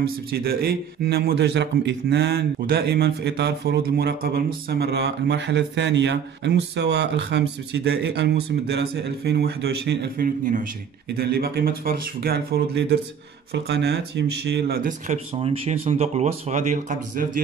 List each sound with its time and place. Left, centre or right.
0.0 s a man's voice: right